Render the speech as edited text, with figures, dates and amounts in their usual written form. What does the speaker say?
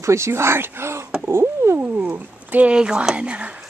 Push you hard. Ooh, big one.